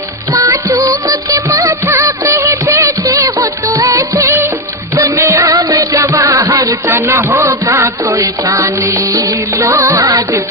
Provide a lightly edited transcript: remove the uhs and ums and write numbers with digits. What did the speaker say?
माँ चूम के माथा कहे बेटे हो तो ऐसे, दुनिया में जवाहर का न होगा कोई सानी। लो आज।